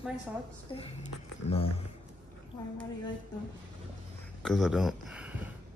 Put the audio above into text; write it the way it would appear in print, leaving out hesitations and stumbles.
My socks? Nah. Why do you like them? Because I don't.